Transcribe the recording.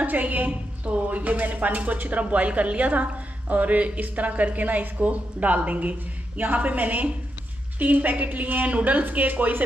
चाहिए। तो ये मैंने पानी को अच्छी तरह बॉईल कर लिया था और इस तरह करके ना इसको डाल देंगे। यहाँ पे मैंने 3 पैकेट लिए हैं नूडल्स के, कोई से।